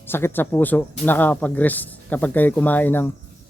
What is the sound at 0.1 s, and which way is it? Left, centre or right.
Speech, centre.